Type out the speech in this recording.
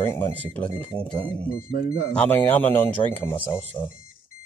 Drink once he bloody poured that. Not smelling that. I mean, I'm a non-drinker myself, so.